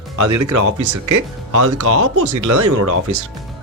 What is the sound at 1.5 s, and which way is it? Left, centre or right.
Speech, right.